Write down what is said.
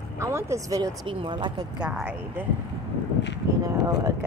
I want this video to be more like a guide, you know, a